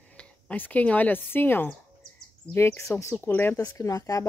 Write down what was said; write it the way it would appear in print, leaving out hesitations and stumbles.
Mas quem olha assim, ó, vê que são suculentas que não acaba.